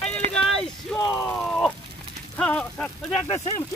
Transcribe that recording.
Finally guys, oh!